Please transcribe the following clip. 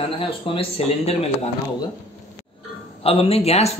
है उसको हमें सिलेंडर में लगाना होगा। अब हमने गैस